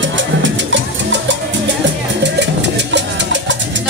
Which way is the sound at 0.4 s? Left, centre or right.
Right.